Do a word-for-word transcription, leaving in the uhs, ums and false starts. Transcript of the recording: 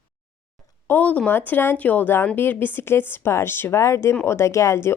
Oğluma Trendyol'dan bir bisiklet siparişi verdim. O da geldi.